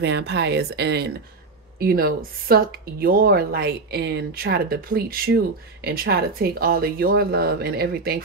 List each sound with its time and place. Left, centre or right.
0.0 s speech: right